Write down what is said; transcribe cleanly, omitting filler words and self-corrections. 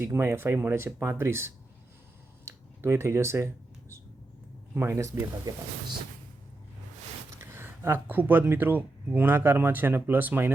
Sigma FI મળે છે 35, તો એ થઈ જશે -2 ભાગ્યા 35. આખું પદ મિત્રો ગુણાકારમાં છે અને પ્લસ માઇનસ.